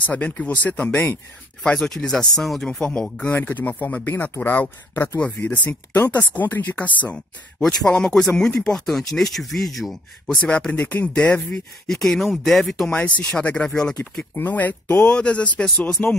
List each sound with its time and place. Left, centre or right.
0.0 s speech: left
1.6 s speech: centre
3.0 s speech: centre
3.3 s speech: left
7.6 s speech: centre
10.7 s speech: left
11.5 s speech: centre
12.9 s speech: left
13.2 s speech: centre
13.5 s speech: left
13.7 s speech: centre
14.3 s speech: left